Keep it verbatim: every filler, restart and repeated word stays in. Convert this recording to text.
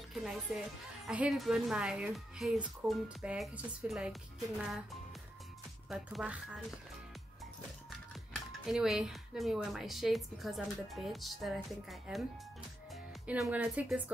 Can I say? I hate it when my hair is combed back. I just feel like ke nna batho ba kgale. Anyway, let me wear my shades because I'm the bitch that I think I am. And I'm gonna take this.